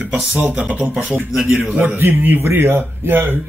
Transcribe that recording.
Поссал там, потом пошел на дерево. Вот, Дим, не ври, а. Я